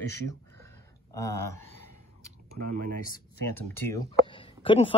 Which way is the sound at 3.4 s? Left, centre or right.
Centre.